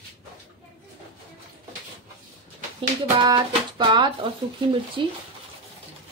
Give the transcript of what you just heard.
हींग के बाद तेजपात और सूखी मिर्ची।